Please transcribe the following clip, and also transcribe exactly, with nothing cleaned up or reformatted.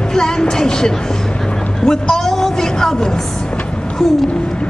Plantation with all the others who.